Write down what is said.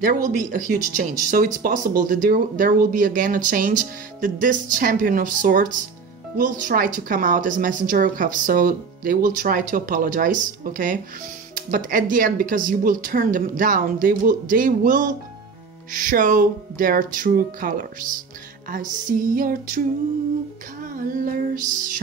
There will be a huge change. So it's possible that there will be again a change, that this Champion of Swords will try to come out as Messenger of Cups. So they will try to apologize, okay? But at the end, because you will turn them down, they will show their true colors. I see your true colors.